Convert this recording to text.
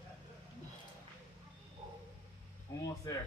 Almost there.